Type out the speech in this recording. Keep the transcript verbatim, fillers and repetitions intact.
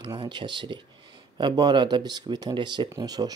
Kəsirik. Və bu arada biskvitin reseptini soruşan.